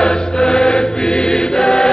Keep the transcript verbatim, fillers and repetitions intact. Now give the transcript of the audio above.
Este.